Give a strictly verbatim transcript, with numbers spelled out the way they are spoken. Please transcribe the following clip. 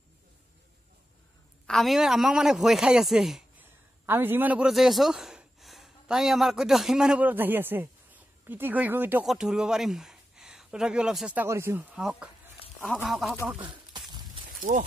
আমি আমাক মানে ভয় খাই আছে। আমি যিমান ওপৰত যাই আছো, তাই আমাৰ কৈতো সিমান ওপৰত যাই আছে। পিটি গৈ গৈ তো ক'ত ধৰিব পাৰিম? তথাপি অলপ চেষ্টা কৰিছো। আহক, আহক, আহক, আহক, আহক। অ'।